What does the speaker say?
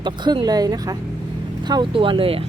ต่อครึ่งเลยนะคะ เท่าตัวเลยอ่ะ